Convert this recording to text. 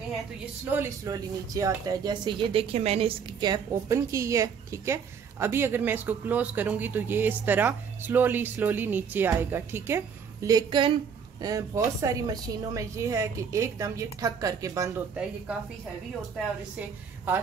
हैं तो ये स्लोली स्लोली नीचे आता है। जैसे ये देखिए, मैंने इसकी कैप ओपन की है, ठीक है। अभी अगर मैं इसको क्लोज़ करूँगी तो ये इस तरह स्लोली स्लोली नीचे आएगा, ठीक है। लेकिन बहुत सारी मशीनों में ये है कि एकदम ये ठक करके बंद होता है। ये काफ़ी हैवी होता है और इसे हाथ।